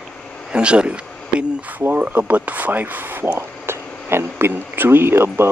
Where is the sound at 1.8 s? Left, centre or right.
Right.